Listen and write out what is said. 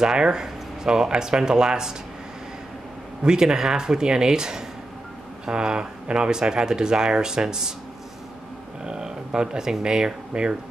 Dzire. So I've spent the last week and a half with the N8, and obviously I've had the Dzire since about, I think, May or